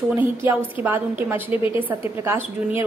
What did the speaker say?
Show नहीं किया। उसके बाद उनके मझले बेटे सत्यप्रकाश जूनियर।